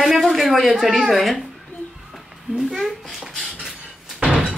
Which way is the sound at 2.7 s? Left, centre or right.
Centre.